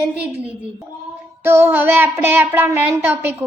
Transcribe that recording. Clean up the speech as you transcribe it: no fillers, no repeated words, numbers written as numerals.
જ લીધી. તો હવે આપણે આપણા મેન ટોપિક.